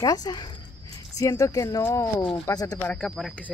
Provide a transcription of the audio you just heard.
Casa. Siento que no... Pásate para acá para que se